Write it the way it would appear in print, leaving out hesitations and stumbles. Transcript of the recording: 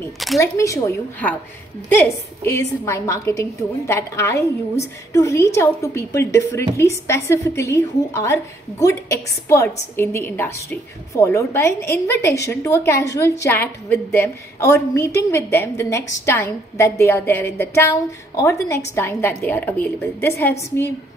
Let me show you how. This is my marketing tool that I use to reach out to people differently, specifically who are good experts in the industry, followed by an invitation to a casual chat with them or meeting with them the next time that they are there in the town or the next time that they are available. This helps me